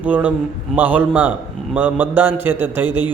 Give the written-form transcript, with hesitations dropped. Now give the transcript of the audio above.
પૂર્ણ માહોલમાં મતદાન છે તે થઈ રહ્યું.